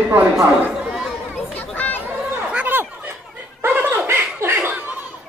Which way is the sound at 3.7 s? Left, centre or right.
Right.